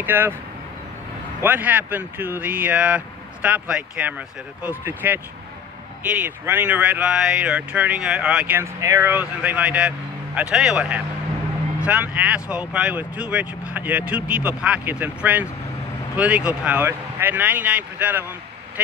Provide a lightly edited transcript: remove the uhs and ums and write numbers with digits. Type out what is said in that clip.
Of what happened to the stoplight cameras that are supposed to catch idiots running the red light or turning against arrows and things like that? I'll tell you what happened. Some asshole, probably with too rich, too deep of pockets and friends, political power, had 99% of them.